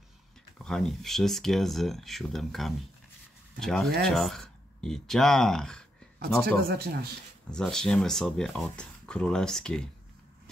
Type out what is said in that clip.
Kochani, wszystkie z siódemkami. Tak Ciach, jest. Ciach i ciach. No Od czego to zaczynasz? Zaczniemy sobie od królewskiej.